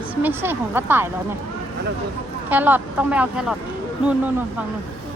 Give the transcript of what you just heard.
ไม่ใช่ของกระต่ายแล้วเนี่ย แครอทต้องไปเอาแครอทนู่นนู่นนู่นฝั่งนู่น。